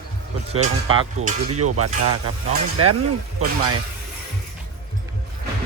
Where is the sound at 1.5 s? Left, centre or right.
Right.